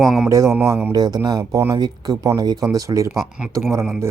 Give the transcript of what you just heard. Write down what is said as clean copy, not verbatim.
வாங்க முடியாது, ஒன்றும் வாங்க முடியாதுன்னு போன வீக் வந்து சொல்லியிருப்பான் முத்துக்குமரன் வந்து.